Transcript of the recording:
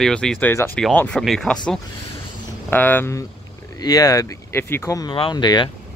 Videos these days actually aren't from Newcastle. Yeah, if you come around here,